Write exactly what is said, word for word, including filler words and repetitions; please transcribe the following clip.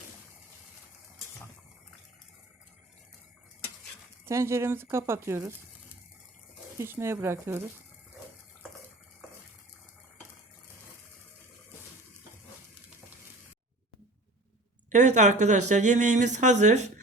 Tenceremizi kapatıyoruz. Pişmeye bırakıyoruz. Evet arkadaşlar, yemeğimiz hazır.